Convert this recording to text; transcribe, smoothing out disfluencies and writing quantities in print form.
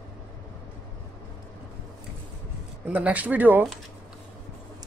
In the next video,